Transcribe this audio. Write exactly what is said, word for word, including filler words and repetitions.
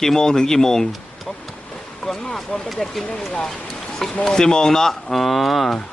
กี่โมงถึงกี่โมง ส่วนมากคนก็จะกินตั้งแต่สิบโมง สิบโมงเนาะอ๋อ